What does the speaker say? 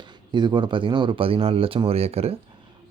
இது கூட பார்த்திங்கன்னா ஒரு 14 லட்சம் ஒரு ஏக்கரு.